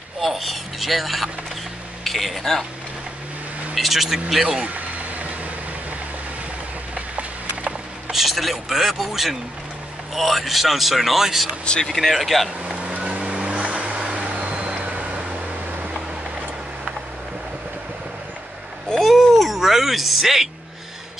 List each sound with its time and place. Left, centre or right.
0.2 s a sound: centre
2.0 s a man's voice: centre
3.7 s a man's voice: centre
4.7 s vehicle: right
8.1 s a man's voice: centre
11.6 s speech: left
11.9 s a man's voice: centre
12.6 s vehicle: right
13.7 s vehicle: right
13.9 s vehicle: right
18.9 s a sound: centre